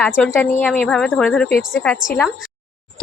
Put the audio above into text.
আঁচলটা নিয়ে আমি এভাবে ধরে ধরে পেপসি খাচ্ছিলাম।